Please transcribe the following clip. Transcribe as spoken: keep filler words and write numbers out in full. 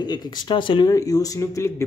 Extra cellular eosinophilic.